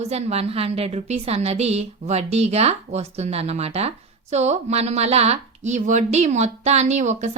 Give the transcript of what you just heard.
1100 rupees అన్నది వడ్డీగా వస్తుందన్నమాట. So మనం అలా ఈ వడ్డీ మొత్తాన్ని ఒకసారి.